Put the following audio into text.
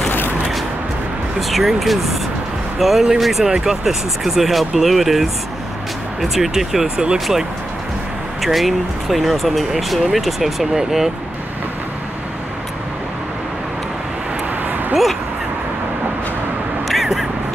This drink is... The only reason I got this is because of how blue it is. It's ridiculous. It looks like drain cleaner or something. Actually, let me just have some right now. Whoa!